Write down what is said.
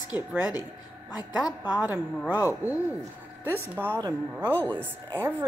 Get ready. Like that bottom row. Ooh, this bottom row is everything.